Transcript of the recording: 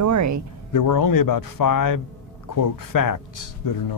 Story. There were only about 5, quote, facts that are known.